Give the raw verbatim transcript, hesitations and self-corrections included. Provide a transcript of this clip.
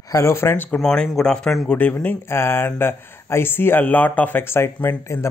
Hello friends, good morning, good afternoon, good evening, and uh, I see a lot of excitement in the